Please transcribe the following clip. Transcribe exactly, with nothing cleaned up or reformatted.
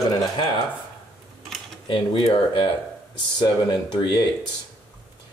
And a half, and we are at seven and three eighths.